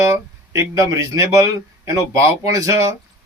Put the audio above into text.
એકદમ રિઝનેબલ એનો ભાવ પણ છે.